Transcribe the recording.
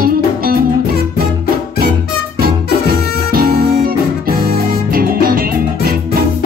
(no speech)